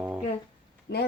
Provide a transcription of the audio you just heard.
그.